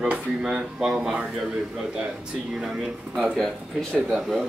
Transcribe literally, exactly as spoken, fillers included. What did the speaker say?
Wrote for you, man. Bottom of my heart, I really wrote that to you, you know what I mean? Okay, appreciate that, bro.